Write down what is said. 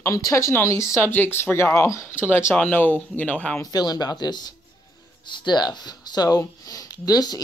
I'm touching on these subjects for y'all to let y'all know, you know, how I'm feeling about this stuff. So this